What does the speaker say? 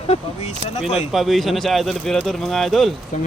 Pawisan ako eh. Pinagpawisan na si Idol Virador mga idol.